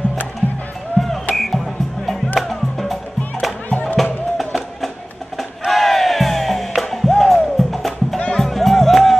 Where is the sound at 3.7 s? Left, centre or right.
Left.